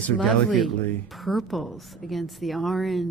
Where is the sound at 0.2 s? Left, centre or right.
Centre.